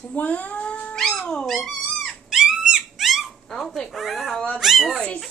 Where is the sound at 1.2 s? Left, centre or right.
Centre.